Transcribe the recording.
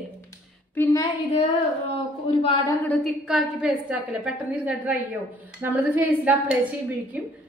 പിന്നെ ഇത് ഒരുപാട് അങ്ങോട്ട് തിക്കാക്കി പേസ്റ്റ് ആക്കില്ല, പെട്ടെന്ന് ഇരുന്നാൽ ഡ്രൈ ആവും. നമ്മളിത് ഫേസിൽ അപ്ലൈ ചെയ്യുമ്പോഴേക്കും.